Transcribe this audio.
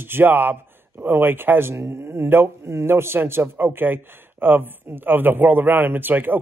Job, like, has no sense of, okay, of the world around him. It's like,